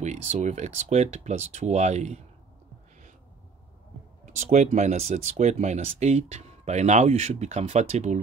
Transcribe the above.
Way. So we have x squared plus 2y squared minus z squared minus 8. By now you should be comfortable.